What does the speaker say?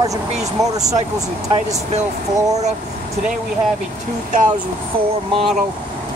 Sergeant B's Motorcycles in Titusville, Florida. Today we have a 2004 model.